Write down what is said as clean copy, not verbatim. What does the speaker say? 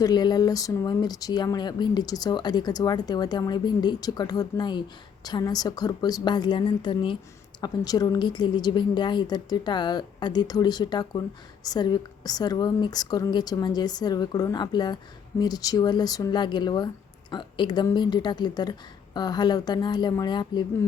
चिरलेला लसूण व मिरची यामुळे भेंडीची चव अधिकच वाढते व त्यामुळे भेंडी चिकट होत नाही. छान असं खरपूस भाजल्यानंतरनी आपण चिरून घेतलेली जी भेंडी आहे तर ती आधी थोडीशी टाकून सर्व मिक्स करून घ्यायची, म्हणजे सर्वीकडून आपला मिरची व लसूण लागेल व एकदम भेंडी टाकली तर हलवता न आल्यामुळे आपली.